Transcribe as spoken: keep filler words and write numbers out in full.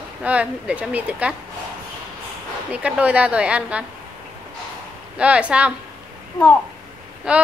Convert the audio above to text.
Rồi, để cho Mi tự cắt. Mi cắt đôi ra rồi ăn con. Rồi, xong. Bộ. Rồi.